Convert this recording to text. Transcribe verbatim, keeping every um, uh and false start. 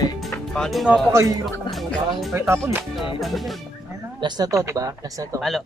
Palo. Napakahirap. Ay, tapon. Last na to, di ba? Last na to. Palo.